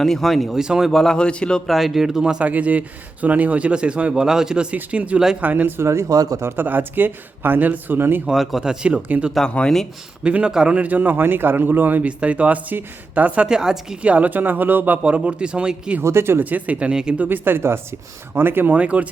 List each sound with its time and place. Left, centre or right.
0.0 s speech: centre
0.9 s speech: centre
1.6 s speech: centre
2.5 s a man's voice: right
5.8 s speech: right
6.4 s a man's voice: right
8.3 s speech: centre; by 9.3 s right
9.3 s speech: centre
10.2 s a man's voice: centre
16.0 s speech: right
16.4 s a man's voice: right
17.2 s a man's voice: right